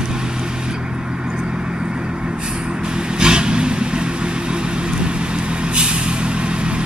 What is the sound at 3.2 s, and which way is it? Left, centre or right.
Vehicle, right.